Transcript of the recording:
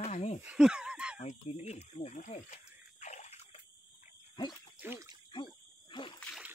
นี่ หอยกินอีก หมูมันเท่ เฮ้ย เฮ้ย เฮ้ย เฮ้ย